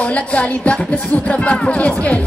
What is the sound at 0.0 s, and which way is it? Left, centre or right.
Speech, left.